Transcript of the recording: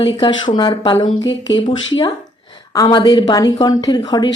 সোনার পালঙ্কে কে বসিয়া? আমাদের বাণীকণ্ঠের ঘরে।